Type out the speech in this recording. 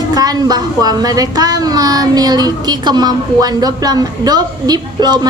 Bahwa mereka memiliki kemampuan diplomasi.